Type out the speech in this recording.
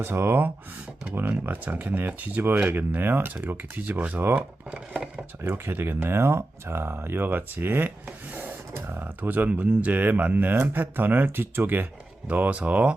이거는 맞지 않겠네요. 뒤집어야겠네요. 자, 이렇게 뒤집어서 자, 이렇게 해야 되겠네요. 자, 이와 같이 자, 도전 문제에 맞는 패턴을 뒤쪽에 넣어서.